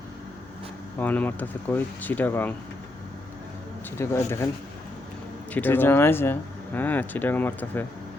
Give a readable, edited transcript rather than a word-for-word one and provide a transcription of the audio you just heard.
ওখানে মারতেছে কই? চিটাগং। চিটাগং দেখেন, চিটাগং। চিটাগাং আছে। হ্যাঁ, চিটাগং মারতেছে।